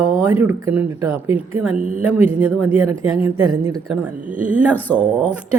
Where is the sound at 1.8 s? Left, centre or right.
Right.